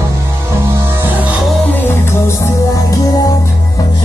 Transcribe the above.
Hold me close till I get up.